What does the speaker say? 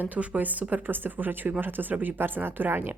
Tusz, bo jest super prosty w użyciu i można to zrobić bardzo naturalnie.